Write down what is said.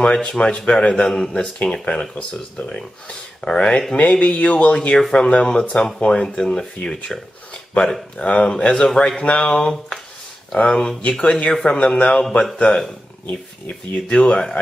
Much, much better than this King of Pentacles is doing. All right, maybe you will hear from them at some point in the future. But as of right now, you could hear from them now, but if you do,